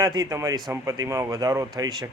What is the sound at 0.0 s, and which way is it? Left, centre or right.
A man's voice, centre.